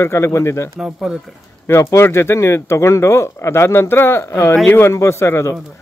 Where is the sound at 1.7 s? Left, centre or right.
Left.